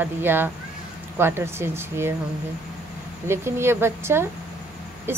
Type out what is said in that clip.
या quarter change किए होंगे। लेकिन ये बच्चा इस।